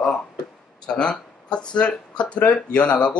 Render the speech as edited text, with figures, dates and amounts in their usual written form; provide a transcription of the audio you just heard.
저는 커트를 이어나가고.